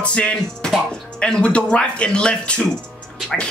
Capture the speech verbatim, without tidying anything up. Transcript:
And with the right and left too. Like.